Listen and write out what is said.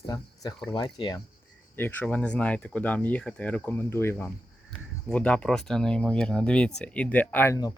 Це Хорватія. І якщо ви не знаєте, куди вам їхати, я рекомендую вам. Вода просто неймовірна. Дивіться, ідеально.